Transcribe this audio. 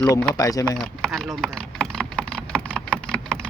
ลมเข้าไปใช่ไหมครับ อัดลมครับ